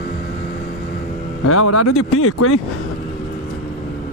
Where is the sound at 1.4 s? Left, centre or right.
Left.